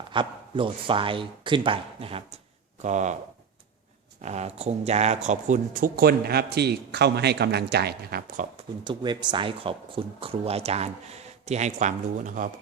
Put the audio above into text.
อัปโหลดไฟล์ขึ้นไปนะครับ ก็ คงจะขอบคุณทุกคนนะครับที่เข้ามาให้กำลังใจนะครับ ขอบคุณทุกเว็บไซต์ ขอบคุณครูอาจารย์ที่ให้ความรู้นะครับ